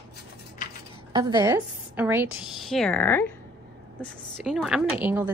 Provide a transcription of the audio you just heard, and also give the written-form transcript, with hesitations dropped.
Of this right here. This is, you know what, I'm gonna angle this.